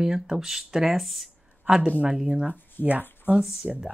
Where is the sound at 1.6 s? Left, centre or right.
Centre.